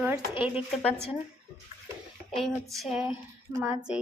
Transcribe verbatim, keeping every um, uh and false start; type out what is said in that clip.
এই দেখতে পাচ্ছেন, এই হচ্ছে মাছ। এই।